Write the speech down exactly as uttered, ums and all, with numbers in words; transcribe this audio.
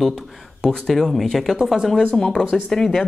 Posteriormente. Aqui eu estou fazendo um resumão para vocês terem uma ideia.